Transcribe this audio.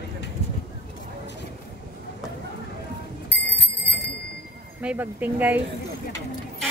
May bagting, guys.